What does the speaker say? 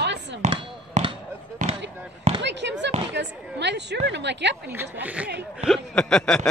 Awesome. Wait, comes up and he goes, "Am I the shooter?" And I'm like, "Yep." And he just walked away.